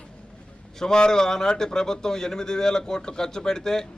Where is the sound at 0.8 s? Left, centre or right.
Centre.